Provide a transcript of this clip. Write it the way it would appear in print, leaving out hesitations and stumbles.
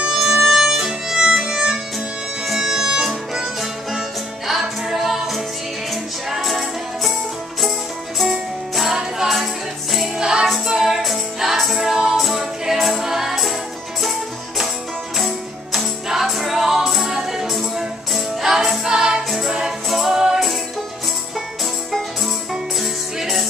Not for all the tea in China. Not if I could sing like a bird. Not for all North Carolina. Not for all my little work. Not if I could write for you. Sweetest.